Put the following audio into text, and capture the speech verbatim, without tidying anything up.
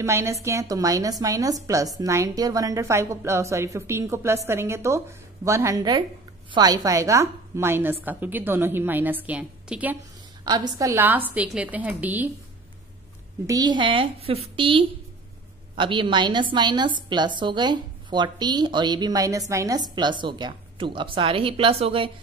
Minus के हैं तो minus minus plus ninety और one hundred five को सॉरी फिफ्टीन को प्लस करेंगे तो one hundred five आएगा माइनस का, क्योंकि दोनों ही माइनस के हैं। ठीक है, अब इसका लास्ट देख लेते हैं डी। डी है फिफ्टी, अब ये minus minus plus हो गए फोर्टी, और ये भी minus minus plus हो गया टू, अब सारे ही प्लस हो गए।